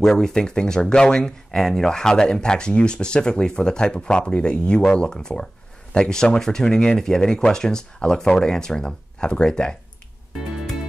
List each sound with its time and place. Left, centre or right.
0.0 s speech: centre